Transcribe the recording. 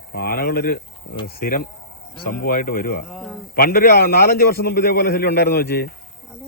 ആനകളൊരു സ്ഥിരം സംഭവമായിട്ട് വരുവാ. പണ്ടൊരു 4-5 വർഷം മുമ്പ് ഇതേപോലെ ശല്യം ഉണ്ടായിരുന്നു ചേച്ചി.